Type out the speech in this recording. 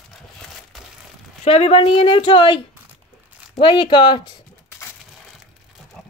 Show everybody your new toy. What you got?